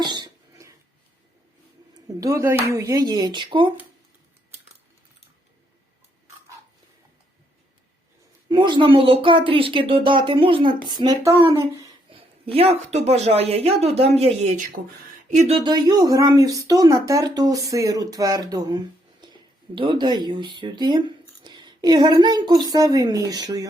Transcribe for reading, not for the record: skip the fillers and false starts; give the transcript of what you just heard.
Додаю яєчко. Можна молока трішки додати, можна сметани. Як хто бажає, я додам яєчко. І додаю грамів 100 натертого сиру твердого. Додаю сюди. І гарненько все вимішую.